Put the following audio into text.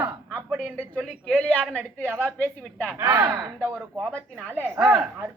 அப்படி என்று சொல்லி கேலியாக நடித்து அதாவது பேசிவிட்டார். இந்த ஒரு கோபத்தினால.